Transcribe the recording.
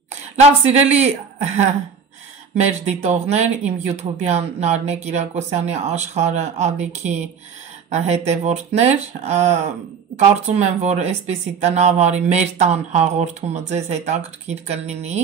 Լավ, սիրելի մեր դիտողներ, իմ YouTube-յան Նարինե Կիրակոսյանի աշխարհը ալիքի հետևորդներ, կարծում եմ, որ այսպիսի տնավարի մեր տան հաղորդումը ձեզ հետաքրքիր կլինի։